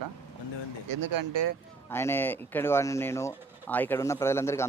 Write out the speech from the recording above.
ఉంది ఉంది. ఎందుకంటే ఆయన ఇక్కడి వాడిని నేను, ఇక్కడ ఉన్న ప్రజలందరికీ.